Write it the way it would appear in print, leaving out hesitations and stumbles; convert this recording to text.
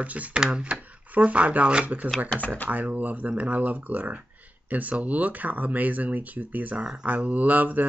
Purchased them for $5 because, like I said, I love them and I love glitter. And so look how amazingly cute these are. I love them.